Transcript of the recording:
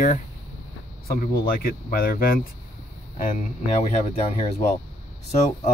Some people like it by their vent, and now we have it down here as well. So.